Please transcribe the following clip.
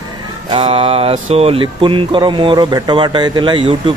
Show ଲିପୁନଙ୍କର ମୋର ଭେଟଭାଟ ହେଇଥିଲା YouTube.